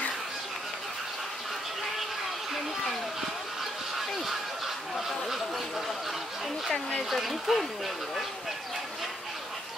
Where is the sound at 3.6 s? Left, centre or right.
Centre.